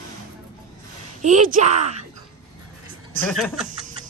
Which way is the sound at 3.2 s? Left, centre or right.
Centre.